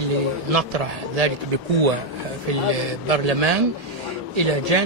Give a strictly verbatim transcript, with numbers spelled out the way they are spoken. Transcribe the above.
نطرح ذلك بقوة في البرلمان إلى جانب.